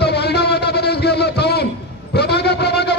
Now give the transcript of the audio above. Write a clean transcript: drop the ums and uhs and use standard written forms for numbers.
वार्डा वार्डामध्ये गेलो जाऊन प्रभागा प्रभागा.